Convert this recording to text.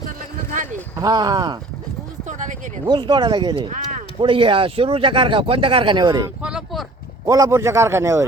लग्न झाले. हा हा ऊस तोडायला गेले. ऊस तोडायला गेले. हा. कुठे? या शिरूरच्या कोणत्या कारखान्यावर आहे? कोल्हापूर. कोल्हापूरच्या कारखान्यावर.